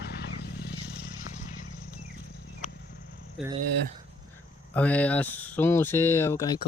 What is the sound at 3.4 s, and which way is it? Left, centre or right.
Speech, centre.